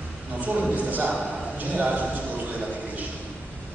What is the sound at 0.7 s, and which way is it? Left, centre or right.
A man's voice, right.